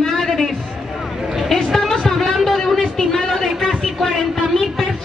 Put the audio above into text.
Madres. Estamos hablando de un estimado de casi 40,000 personas.